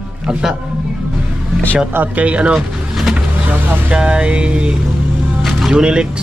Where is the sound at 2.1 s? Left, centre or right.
Right.